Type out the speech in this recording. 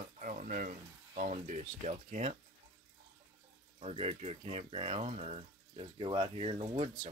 I don't know if I want to do a stealth camp or go to a campground or just go out here in the woods.